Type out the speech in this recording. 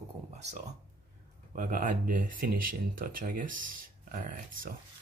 Cucumber. So we're gonna add the finishing touch, I guess. Alright, so.